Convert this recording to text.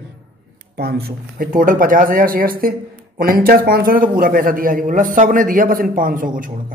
500। भाई total 50,000 shares थे, 49,500 ने तो पूरा पैसा दिया जी, बोला सब ने दिया बस इन 500 को छोड़कर।